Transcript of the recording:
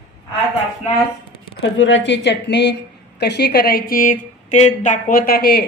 आज आपणास खजुराची चटणी कशी करायची ते दाखवत आहे.